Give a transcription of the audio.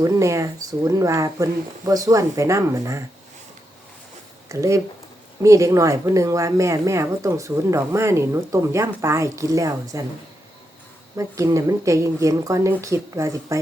นแหน่ สูนว่าเพิ่นบ่ชวนไปนำหั้นนะ ก็เลยมีเด็กน้อยผู้หนึ่งว่าแม่แม่บ่ต้องสูนดอกมานี่หนูต้มยำปลาให้กินแล้วว่าซั้น มากินน่ะมันใจเย็นๆก่อนจั่งคิดว่าสิไป